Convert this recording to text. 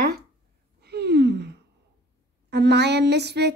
Am I a misfit?